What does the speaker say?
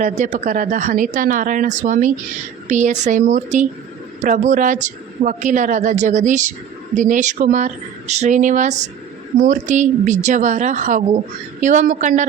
ಪ್ರಾಧ್ಯಾಪಕರಾದ ಅನಿತಾ ನಾರಾಯಣಸ್ವಾಮಿ, ಪಿಎಸ್ಐ ಮೂರ್ತಿ, ಪ್ರಭುರಾಜ್, ವಕೀಲರಾದ ಜಗದೀಶ್, ದಿನೇಶ್ ಕುಮಾರ್, ಶ್ರೀನಿವಾಸ್, ಮೂರ್ತಿ ಬಿಜ್ಜವಾರ ಹಾಗೂ ಯುವ ಮುಖಂಡರ.